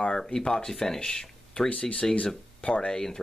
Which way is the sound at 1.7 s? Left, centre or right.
Left.